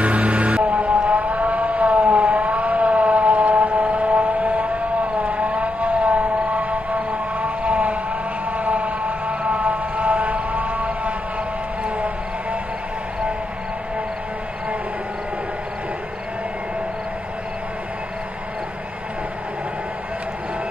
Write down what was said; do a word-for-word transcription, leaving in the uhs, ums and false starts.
(no speech)